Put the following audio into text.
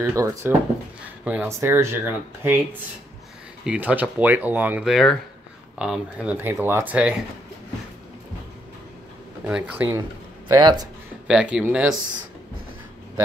Door too. Going downstairs, you're gonna paint. You can touch up white along there, and then paint the latte, and then clean that, vacuum this.